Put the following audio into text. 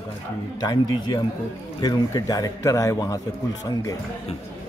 कि टाइम दीजिए हमको। फिर उनके डायरेक्टर आए वहाँ से, कुलसंगे।